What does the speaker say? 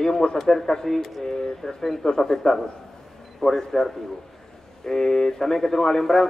Cheguemos a ser casi 300 afectados por este artigo. Tamén que ter unha lembranza.